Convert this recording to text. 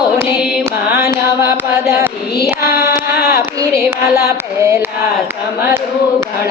ને માનવ પદવી આપી રે વાલા, પહેલા સમરું.